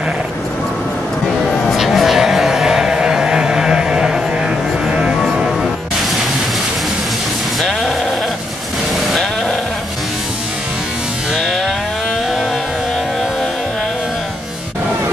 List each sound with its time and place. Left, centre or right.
1.7 s a sound: centre
4.8 s music: centre
11.3 s music: centre